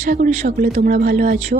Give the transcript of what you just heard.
আশা করি সকলে তোমরা ভালো আছো।